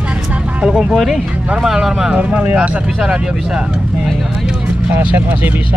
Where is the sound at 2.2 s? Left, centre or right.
Right.